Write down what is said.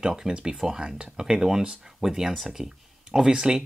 documents beforehand, okay, the ones with the answer key. Obviously,